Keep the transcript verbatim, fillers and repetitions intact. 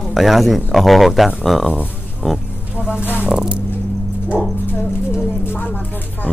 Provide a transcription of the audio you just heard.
我一陣先，哦，好好得，嗯嗯嗯，好。